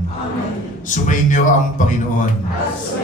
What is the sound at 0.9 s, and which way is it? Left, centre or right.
Speech, left.